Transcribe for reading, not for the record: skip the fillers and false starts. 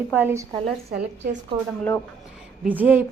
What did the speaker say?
Polish colour select చేసుకోవడంలో busy.